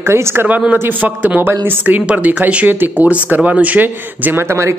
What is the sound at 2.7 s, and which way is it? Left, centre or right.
Speech, right.